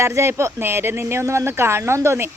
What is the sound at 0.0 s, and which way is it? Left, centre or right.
Speech, right.